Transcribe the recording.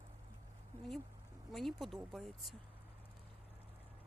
Мені подобається.